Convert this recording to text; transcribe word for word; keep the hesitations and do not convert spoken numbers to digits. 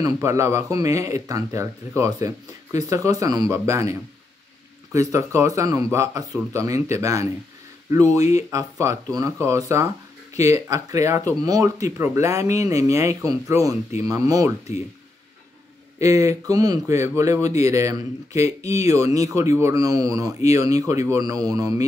Non parlava con me e tante altre cose. Questa cosa non va bene. Questa cosa non va assolutamente bene. Lui ha fatto una cosa che ha creato molti problemi nei miei confronti, ma molti. E comunque volevo dire che io, Nico Livorno uno, io Nico Livorno uno, mi